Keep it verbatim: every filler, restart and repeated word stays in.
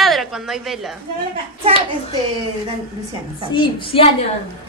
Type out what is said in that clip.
Ladra cuando hay vela. Sal, este, Dan- Luciana. Sal. Sí, Luciana.